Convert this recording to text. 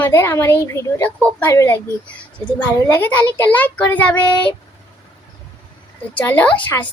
তোমাদের আমার এই ভিডিওটা খুব ভালো লাগবে। যদি ভালো লাগে তাহলে একটা লাইক করে যাবে। তো চলো।